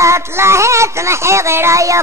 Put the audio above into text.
الله تمحي غير.